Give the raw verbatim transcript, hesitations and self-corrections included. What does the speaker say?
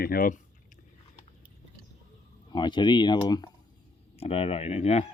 นี่ครับ หอยเชอรี่นะครับผม อร่อยๆนะนะ